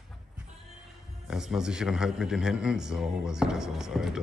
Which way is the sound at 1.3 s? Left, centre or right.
Centre.